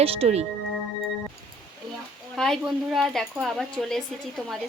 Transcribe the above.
Story. High বন্ধুরা, দেখো আবার চলে এসেছি তোমাদের।